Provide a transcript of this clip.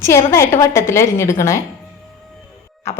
ചെറുതായിട്ട് വട്ടത്തിൽ അരിഞ്ഞെടുക്കണേ. അപ്പോൾ